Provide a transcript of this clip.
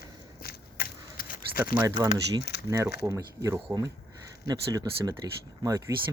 Верстат має два ножі, нерухомий і рухомий. Вони абсолютно симетричні. Мають 8.